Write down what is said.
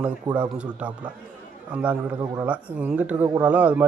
கூட அப்படின்னு சொல்லிட்டாப்புல. அந்த அங்கிட்டு இருக்க கூடாலாம், இங்கிட்டு இருக்க கூடாலாம் அது மாதிரி.